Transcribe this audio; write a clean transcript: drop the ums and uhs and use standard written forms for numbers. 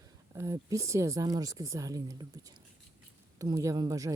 Пісія заморозки взагалі не любить. Тому я вам бажаю.